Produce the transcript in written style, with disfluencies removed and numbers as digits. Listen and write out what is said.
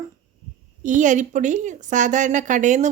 ഈ അരിപ്പൊടി സാധാരണ കടയിൽ നിന്ന്